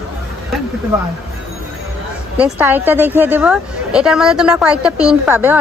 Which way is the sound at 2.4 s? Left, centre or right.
Centre.